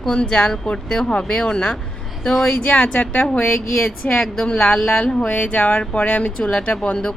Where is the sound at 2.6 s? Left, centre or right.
Left.